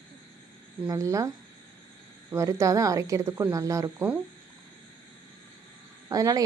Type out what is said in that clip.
நல்லா வறுத்தாதான் அரைக்கிறதுக்கும் நல்லாயிருக்கும். அதனால்.